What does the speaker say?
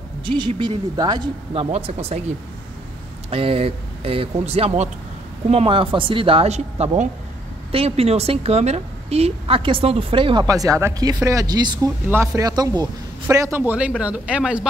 Dirigibilidade na moto, você consegue conduzir a moto com uma maior facilidade, tá bom? Tem o pneu sem câmera e a questão do freio, rapaziada, aqui freio a disco e lá freio a tambor. Freio a tambor, lembrando, é mais barato.